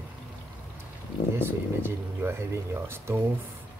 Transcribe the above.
Okay, so imagine you are having your stove.